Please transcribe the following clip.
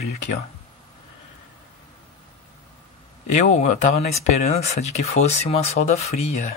Aqui, ó. Eu tava na esperança de que fosse uma solda fria.